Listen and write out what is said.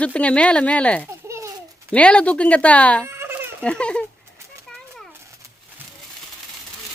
சுத்துங்க, மேலே மேலே மேலே தூக்குங்கத்தா.